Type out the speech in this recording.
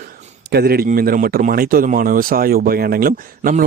கதிரடி இயந்திரம் மற்றும் அனைத்து விதமான விவசாய உபகரணங்களும் நம்மளோட.